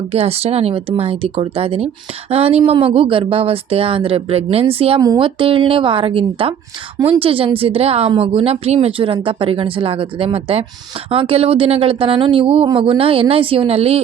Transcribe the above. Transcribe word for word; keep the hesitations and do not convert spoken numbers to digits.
ಬಗ್ಗೆ ಅಷ್ಟೇ ನಾನು ಇವತ್ತು ಮಾಹಿತಿ ಕೊಡ್ತಾ ಇದ್ದೀನಿ. ನಿಮ್ಮ ಮಗು ಗರ್ಭಾವಸ್ಥೆಯ ಅಂದರೆ ಪ್ರೆಗ್ನೆನ್ಸಿಯ ಮೂವತ್ತೇಳನೇ ವಾರಗಿಂತ ಮುಂಚೆ ಜನಿಸಿದರೆ ಆ ಮಗುನ ಪ್ರೀ ಮೆಚೂರ್ ಅಂತ ಪರಿಗಣಿಸಲಾಗುತ್ತದೆ. ಮತ್ತು ಕೆಲವು ದಿನಗಳ ತನಕ ನೀವು ಮಗುನ N I C ಯುನಲ್ಲಿ.